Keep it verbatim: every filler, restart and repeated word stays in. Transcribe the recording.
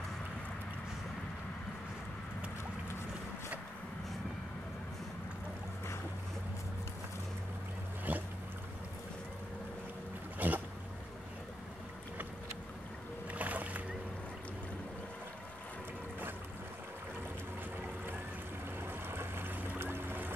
(no speech)